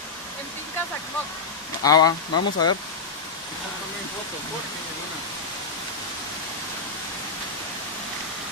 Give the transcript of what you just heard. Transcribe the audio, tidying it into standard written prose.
En Finca Zacmoc. Ah, va, vamos a ver. Fotos, porque una.